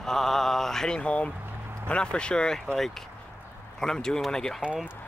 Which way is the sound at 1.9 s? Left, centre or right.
Centre.